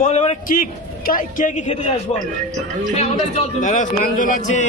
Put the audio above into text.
বল এবারে কে কি খেতে চাস বল। মাংস আছে।